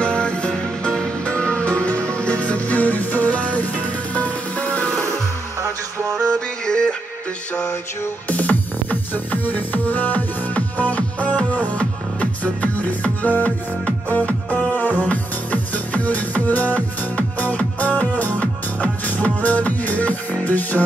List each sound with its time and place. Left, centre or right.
0.0 s music: centre
6.6 s music: centre
8.3 s music: left